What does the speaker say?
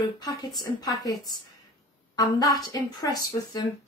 Packets and packets. I'm that impressed with them.